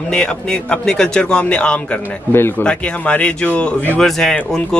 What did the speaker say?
हमने अपने अपने कल्चर को हमने आम करना है, बिल्कुल, ताकि हमारे जो व्यूअर्स हैं उनको।